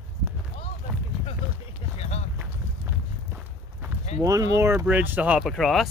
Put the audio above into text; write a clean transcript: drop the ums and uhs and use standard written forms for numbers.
One more bridge to hop across.